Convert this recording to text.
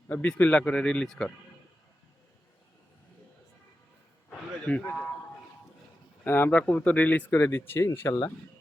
বিসমিল্লাহ করে রিলিজ কর। হুম। আমরা কবুতর রিলিজ করে দিচ্ছি ইনশাল্লাহ।